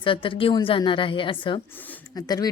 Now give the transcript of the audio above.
तर घेऊन जाणार आहे असं. तर.